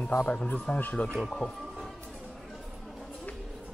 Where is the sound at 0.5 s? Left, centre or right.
Left.